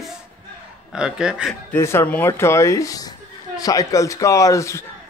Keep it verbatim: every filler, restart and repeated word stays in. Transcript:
Okay, these are more toys, cycles, cars.